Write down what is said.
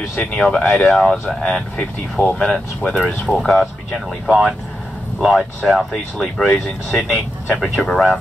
Sydney of 8 hours and 54 minutes. Weather is forecast to be generally fine. Light southeasterly breeze in Sydney, temperature of around